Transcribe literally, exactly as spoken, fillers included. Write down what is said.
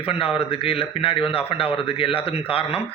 Defend ஆகிறதுக்கு, இல்லை பின்னாடி வந்து அஃபண்ட் ஆகிறதுக்கு எல்லாத்துக்கும் காரணம்.